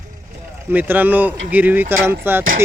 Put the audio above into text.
मित्रांनो, गिरवीकरांचा.